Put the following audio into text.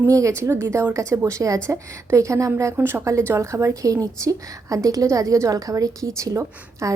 ঘুমিয়ে গেছিলো, দিদা ওর কাছে বসে আছে। তো এখানে আমরা এখন সকালে জলখাবার খেয়ে নিচ্ছি। আর দেখলে তো আজকে জলখাবারে কী ছিল। আর।